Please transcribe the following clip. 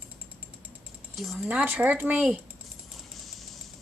You will not hurt me.